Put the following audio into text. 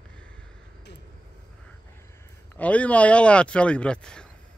Ali ima i alat velik, brate.